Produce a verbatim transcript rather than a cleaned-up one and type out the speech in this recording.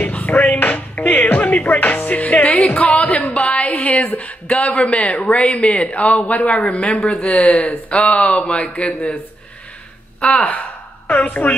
Raymond, here, let me break this shit down. They called him by his government, Raymond. Oh, why do I remember this? Oh my goodness. Ah. For